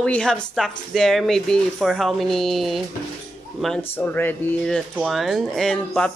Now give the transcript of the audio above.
We have stocks there maybe for how many months already, that one. And Pop.